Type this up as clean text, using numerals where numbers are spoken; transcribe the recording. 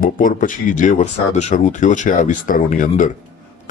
બપોર પછી જે વરસાદ શરૂ થયો છે આ વિસ્તારોની અંદર.